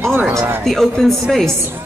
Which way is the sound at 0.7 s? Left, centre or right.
Centre.